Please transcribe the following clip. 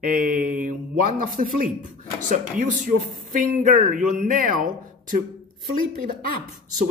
One of the flip. So use your finger, your nail to flip it up so